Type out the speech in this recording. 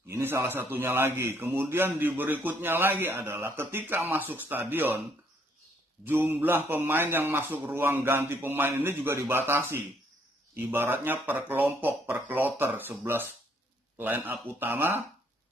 Ini salah satunya lagi. Kemudian di berikutnya lagi adalah ketika masuk stadion, jumlah pemain yang masuk ruang ganti pemain ini juga dibatasi. Ibaratnya per kelompok, per kloter, 11 line up utama,